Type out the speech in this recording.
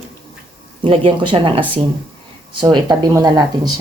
Nilagyan ko siya ng asin. So, itabi muna natin siya.